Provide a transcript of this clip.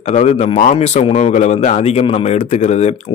அதாவது இந்த மாமிச உணவுகளை வந்து அதிகம் நம்ம எடுத்துக்கிறது.